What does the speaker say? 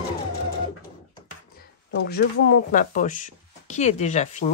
Donc je vous montre ma poche qui est déjà finie.